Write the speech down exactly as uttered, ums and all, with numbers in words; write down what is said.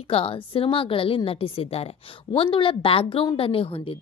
ಸಿನಿಮಾಗಳಲ್ಲಿ ನಟಿಸಿದ್ದಾರೆ. ಒಂದೊಳ್ಳೆ ಬ್ಯಾಕ್ಗ್ರೌಂಡನ್ನೇ ಹೊಂದಿದ್ದಾರೆ.